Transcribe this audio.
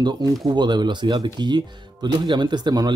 Un cubo de velocidad de QiYi, pues lógicamente este manual